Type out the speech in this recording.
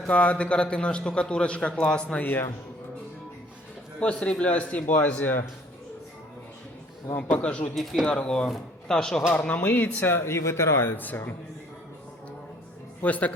Така декоративна штукатурочка класна є. По сріблястій базі вам покажу діперло. Та, що гарно миється і витирається. Ось така.